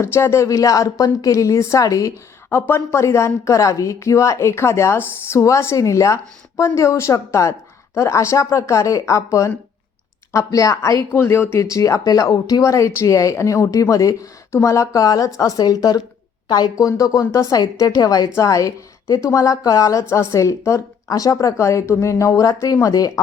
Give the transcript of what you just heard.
घरच्या देवीला अर्पण केलेली साडी आपण परिधान करावी किंवा एखाद्या सुवासिनीला पण देऊ शकतात. तर अशा प्रकारे आपण आपल्या आई कुलदेवतेची आपल्याला ओटी भरायची आहे आणि ओटीमध्ये तुम्हाला कळालंच असेल तर काय कोणतं कोणतं साहित्य ठेवायचं आहे ते तुम्हाला कळालंच असेल. तर अशा प्रकारे तुम्ही नवरात्रीमध्ये.